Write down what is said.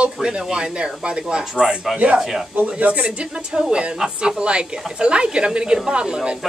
Commitment wine there by the glass. That's right. Yeah. Well, I'm just going to dip my toe in, see if I like it. If I like it, I'm going to get a bottle of it.